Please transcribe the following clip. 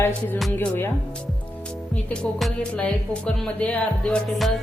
शिजवून घेऊया. मी इथे कुकर घेतला आहे. कुकरमध्ये अर्धी वाटीला.